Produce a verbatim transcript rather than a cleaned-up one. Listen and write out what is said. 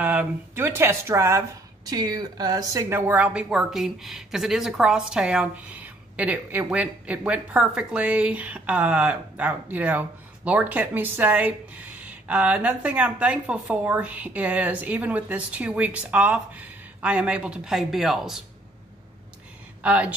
Um, do a test drive to uh, Cigna where I'll be working, because it is across town. It, it, it went it went perfectly. Uh, I, you know, Lord kept me safe. Uh, another thing I'm thankful for is even with this two weeks off, I am able to pay bills. Uh,